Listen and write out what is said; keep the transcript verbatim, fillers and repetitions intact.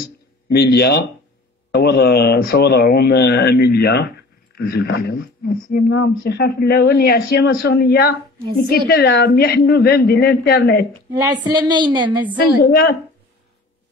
ميليا. صوض صوض غروم أميليا. زلفيا. عسلامة، مسيخة في اللون يا عسلامة صونية. كي تبع مليح النوبة ديال الإنترنت. العسلامة ينام الزول.